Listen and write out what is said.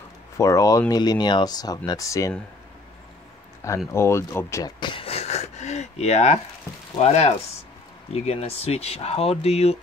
For all millennials have not seen an old object. Yeah, what else? You're gonna switch. How do you